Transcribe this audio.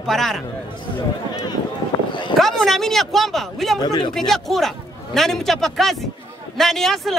Parara. Kama unaamini ya kwamba William Ruto ulimpigia kura na ni mchapakazi na ni hustler.